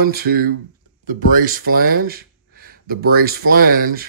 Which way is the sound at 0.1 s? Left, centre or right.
Right.